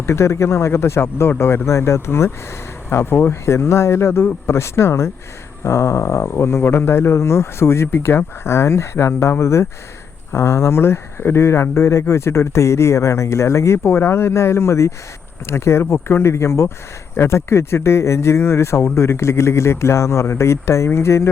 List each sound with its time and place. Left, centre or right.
0.0 s speech: left